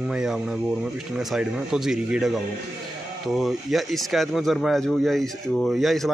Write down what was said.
में या अपने बोर में पिस्टन के साइड में तो जीरी गेड़ेगा वो। तो या इस शिकायत में जब जो या इस।